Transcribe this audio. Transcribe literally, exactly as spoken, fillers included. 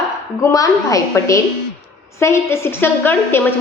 ગુમાનભાઈ પટેલ સહિત શિક્ષકગણ તેમજ.